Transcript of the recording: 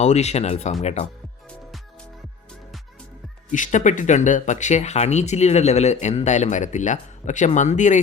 Mauritian അൽഫാം കേട്ടോ. ഇഷ്ടപ്പെട്ടിട്ടുണ്ട്. പക്ഷേ ഹണി ചില്ലിയുടെ ലെവൽ എന്തായാലും വരത്തില്ല. പക്ഷേ മന്തി റൈസ്.